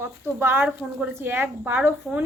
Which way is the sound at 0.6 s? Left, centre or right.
Centre.